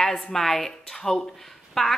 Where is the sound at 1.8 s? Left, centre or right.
Centre.